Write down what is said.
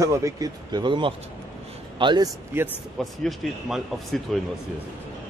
Wenn man weggeht, clever gemacht. Alles jetzt, was hier steht, mal auf Citroën, was hier ist.